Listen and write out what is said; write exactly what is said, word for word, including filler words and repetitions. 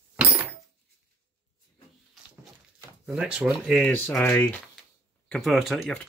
The next one is a converter. You have to